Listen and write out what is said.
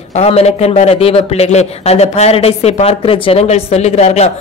ஆம், எனக்கன்பான தேவ பிள்ளைகளே, அந்த பாரடைஸை பார்க்கிற ஜனங்கள் சொல்லுகிறார்களா,